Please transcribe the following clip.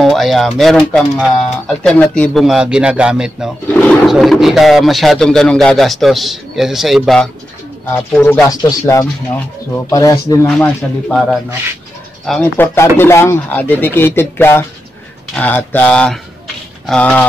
Ay meron kang alternatibong ginagamit, no. So hindi ka masyadong ganong gagastos kaysa sa iba, puro gastos lang, no. So parehas din naman sa liparan, no. Ang importante lang, dedicated ka at